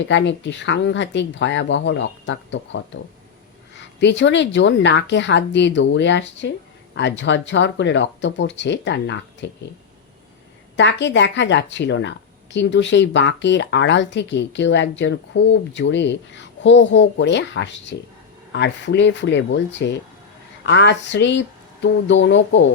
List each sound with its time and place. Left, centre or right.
0.1 s a woman's voice: left
10.8 s a woman's voice: left